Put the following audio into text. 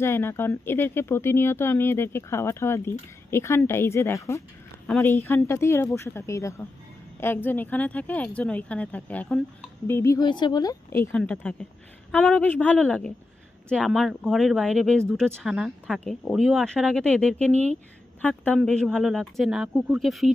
যায় না, কারণ এদেরকে প্রতিনিয়ত আমি এদেরকে খাওয়া টাওয়া দিই। এখানটা এই যে দেখো, আমার এইখানটাতেই এরা বসে থাকে। এই দেখো, একজন এখানে থাকে, একজন ওইখানে থাকে। এখন বেবি হয়েছে বলে এইখানটা থাকে। আমারও বেশ ভালো লাগে যে আমার ঘরের বাইরে বেশ দুটো ছানা থাকে। ওরিও আসার আগে তো এদেরকে নিয়েই থাকতাম, বেশ ভালো লাগছে না। কুকুরকে ফিড।